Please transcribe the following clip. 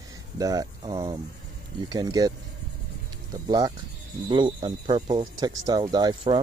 that you can get the black, blue, and purple textile dye from.